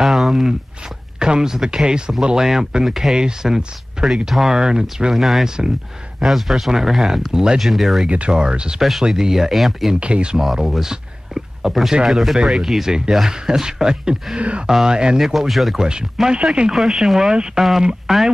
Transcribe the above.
Comes with a case with a little amp in the case, and it's pretty guitar, and it's really nice, and that was the first one I ever had. Legendary guitars, especially the amp in case model was a particular favorite. They break easy. Yeah, that's right. And Nick, what was your other question? My second question was, I